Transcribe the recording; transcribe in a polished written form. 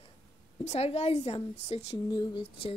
I'm sorry guys, I'm such a noob. It's just